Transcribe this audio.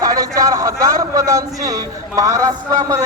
4500 पदांची महाराष्ट्रामध्ये.